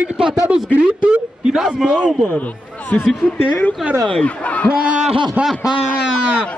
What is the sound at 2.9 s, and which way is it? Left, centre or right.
Speech, left.